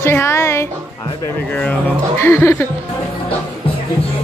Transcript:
Say hi. Hi, baby girl.